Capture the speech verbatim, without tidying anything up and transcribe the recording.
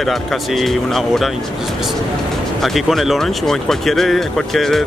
Esperar casi una hora. Entonces, pues, aquí con el Orange o en cualquier, en cualquier.